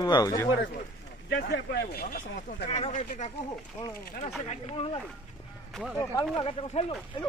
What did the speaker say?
ଆଉଛି।